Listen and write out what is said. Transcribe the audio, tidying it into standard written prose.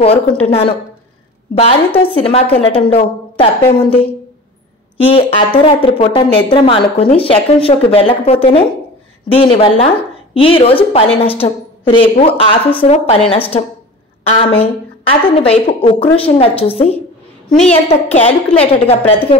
కోరుకుంటున్నాను. భార్యతో సినిమాకెళ్లటంలో తప్పేముంది? ఈ అర్ధరాత్రి పూట నిద్ర మానుకుని సెకండ్ షోకి వెళ్ళకపోతేనే దీనివల్ల ఈ రోజు పని నష్టం, రేపు ఆఫీసులో పని నష్టం. ఆమె అతని వైపు ఉక్రోషంగా చూసి, నీ అంత క్యాలిక్యులేటెడ్గా బ్రతికే